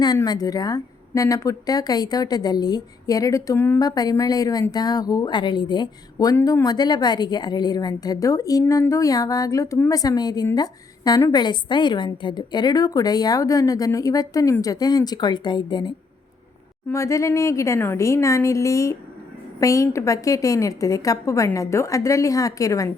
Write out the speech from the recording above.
ನಾನು ಮಧುರ. ನನ್ನ ಪುಟ್ಟ ಕೈತೋಟದಲ್ಲಿ ಎರಡು ತುಂಬ ಪರಿಮಳ ಇರುವಂತಹ ಹೂ ಅರಳಿದೆ. ಒಂದು ಮೊದಲ ಬಾರಿಗೆ ಅರಳಿರುವಂಥದ್ದು, ಇನ್ನೊಂದು ಯಾವಾಗಲೂ ತುಂಬ ಸಮಯದಿಂದ ನಾನು ಬೆಳೆಸ್ತಾ ಇರುವಂಥದ್ದು. ಎರಡೂ ಕೂಡ ಯಾವುದು ಅನ್ನೋದನ್ನು ಇವತ್ತು ನಿಮ್ಮ ಜೊತೆ ಹಂಚಿಕೊಳ್ತಾ ಇದ್ದೇನೆ. ಮೊದಲನೆಯ ಗಿಡ ನೋಡಿ, ನಾನಿಲ್ಲಿ ಪೇಂಟ್ ಬಕೆಟ್ ಏನಿರ್ತದೆ ಕಪ್ಪು ಬಣ್ಣದ್ದು, ಅದರಲ್ಲಿ ಹಾಕಿರುವಂಥ.